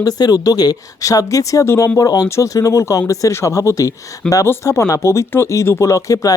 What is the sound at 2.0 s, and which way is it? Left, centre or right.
Speech, left.